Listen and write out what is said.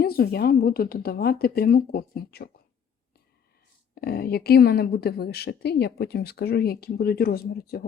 Я буду додавати прямокутничок, який в мене буде вишитий. Я потім скажу, які будуть розміри цього.